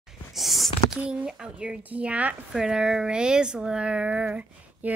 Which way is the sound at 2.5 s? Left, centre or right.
Centre.